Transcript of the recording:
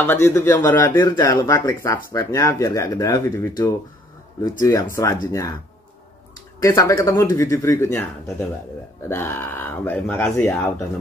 Sahabat YouTube yang baru hadir, jangan lupa klik subscribe-nya biar gak ketinggalan video-video lucu yang selanjutnya. Oke, sampai ketemu di video berikutnya. Dadah, Mbak. Dadah. Dadah. Mbak, makasih ya udah.